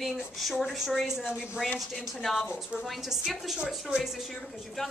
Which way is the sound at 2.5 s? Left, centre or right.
Centre.